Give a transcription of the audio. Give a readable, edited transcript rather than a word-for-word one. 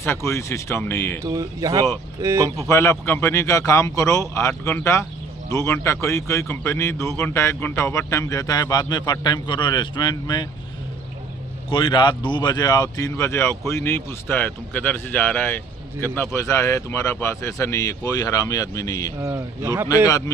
ऐसा कोई सिस्टम नहीं है। तो यहाँ तो पहला कंपनी का काम करो 8 घंटा, 2 घंटा, कोई कोई कंपनी 2 घंटा 1 घंटा ओवर टाइम देता है, बाद में पार्ट टाइम करो रेस्टोरेंट में। कोई रात 2 बजे आओ, 3 बजे आओ, कोई नहीं पूछता है तुम किधर से जा रहा है, कितना पैसा है तुम्हारा पास, ऐसा नहीं है। कोई हरामी आदमी नहीं है, लूटने का आदमी।